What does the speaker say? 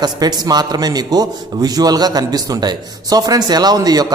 స్పెట్స్ మాత్రమే మీకు విజువల్ గా కనిపిస్తుంటాయి. సో ఫ్రెండ్స్, ఎలా ఉంది ఈ యొక్క